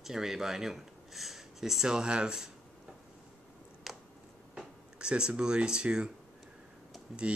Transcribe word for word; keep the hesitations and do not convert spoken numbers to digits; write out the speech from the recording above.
Can't really buy a new one. They still have accessibility to the